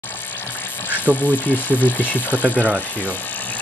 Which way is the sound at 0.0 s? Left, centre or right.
Left.